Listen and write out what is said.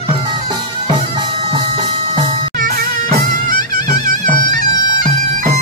(no speech)